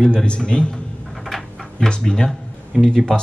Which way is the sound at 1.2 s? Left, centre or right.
Centre.